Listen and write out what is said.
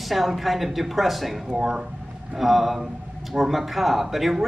Sound kind of depressing or macabre, but it